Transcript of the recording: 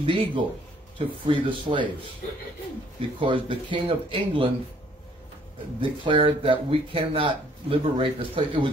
Illegal to free the slaves because the King of England declared that we cannot liberate the slaves. It was